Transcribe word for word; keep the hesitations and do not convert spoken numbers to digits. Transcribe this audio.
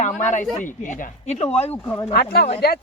અમારા સી ભેગા. એટલે વાયુ કરો લે. આટલા વધ્યા.